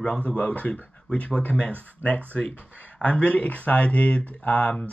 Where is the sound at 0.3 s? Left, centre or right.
Left.